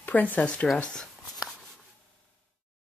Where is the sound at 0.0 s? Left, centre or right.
Left.